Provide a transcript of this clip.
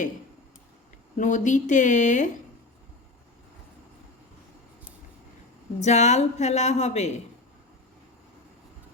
নদীতে জাল ফেলা হবে।